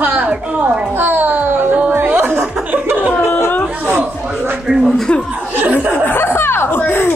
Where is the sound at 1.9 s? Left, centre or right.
Right.